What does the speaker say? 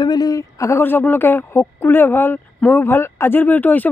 Family, আশা কৰিছোঁ আপোনালোকে সকলোৱে ভাল, ময়ো ভাল। আজিৰ ভিডিঅ'টো হৈছে।